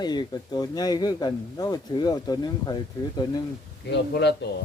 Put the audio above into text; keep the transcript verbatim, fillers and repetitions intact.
อีกก็ตัวใหญ่คือกันเราก็ถือเอาตัวหนึงข่อยถือตัวหนึง คือเอาผู้ละตัว